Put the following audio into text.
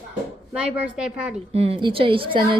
My birthday party. 2024년.